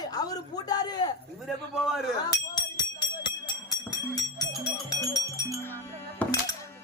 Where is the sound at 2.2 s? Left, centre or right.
Centre.